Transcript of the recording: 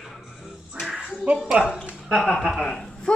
Hoppa.